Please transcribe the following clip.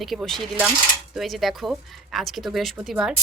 দিকে বসিয়ে দিলাম। তো এই যে দেখো, আজকে তো বৃহস্পতিবার।